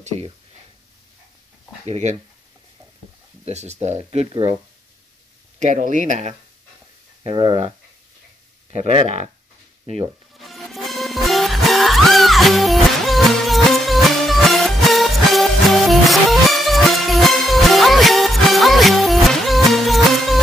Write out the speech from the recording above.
To you. Yet again, this is the good girl, Carolina Herrera, New York.